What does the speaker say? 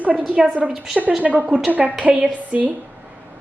Składniki, jak zrobić przepysznego kurczaka KFC.